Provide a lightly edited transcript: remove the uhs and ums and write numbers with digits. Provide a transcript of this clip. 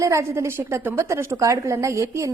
ರಾಜ್ಯದಲ್ಲಿ 90%ರಷ್ಟು ಕಾರ್ಡ್ಗಳನ್ನು ಎಪಿಎಲ್.